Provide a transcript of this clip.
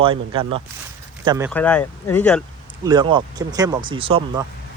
อยเหมือนกันเนาะ จำไม่ค่อยได้ อันนี้จะเหลืองออกเข้มๆออกสีส้มเนาะ